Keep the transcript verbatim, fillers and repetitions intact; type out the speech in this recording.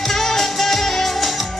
(no speech)